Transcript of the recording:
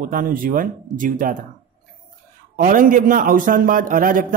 પોતાનું જીવન જીવતા હતા. ઔરંગઝેબના અવસાન બાદ અરાજકતા.